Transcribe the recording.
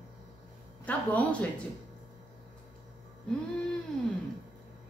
Tá bom, gente.